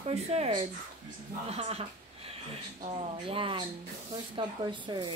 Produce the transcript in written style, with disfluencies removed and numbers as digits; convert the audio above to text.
First serve. Oh, yan. First come, first serve.